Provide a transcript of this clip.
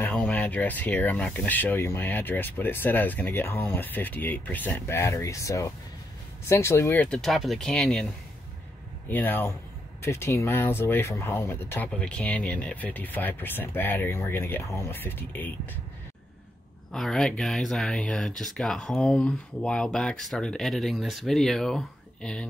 My home address here. I'm not going to show you my address, but it said I was going to get home with 58% battery. So essentially we were at the top of the canyon, you know, 15 miles away from home at the top of a canyon at 55% battery, and we're going to get home with 58. All right, guys, I just got home a while back, started editing this video, and